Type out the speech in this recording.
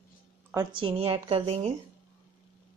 और चीनी ऐड कर देंगे।